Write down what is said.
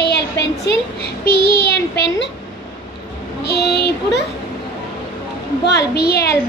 L pencil, PEN pen. ఇప్పుడు ball, BAL.